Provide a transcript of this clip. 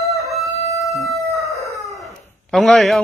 Ông ơi, ông.